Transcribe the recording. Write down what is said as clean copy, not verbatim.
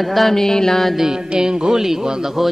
သတ်မည်လာသည့် အင်္ဂုလိကောသူခိုး